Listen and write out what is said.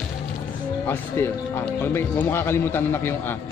Still. Ah, pag may, huwag mo kakalimutan, anak, yung ah.